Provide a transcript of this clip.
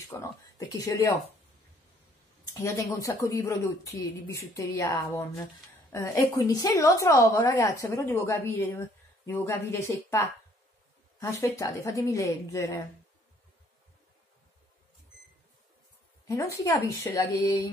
Perché ce li ho. Io tengo un sacco di prodotti di bigiotteria Avon. E quindi se lo trovo, ragazza, però devo capire se pa. Aspettate, fatemi leggere. E non si capisce da che.